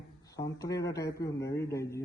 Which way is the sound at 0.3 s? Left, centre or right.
Centre.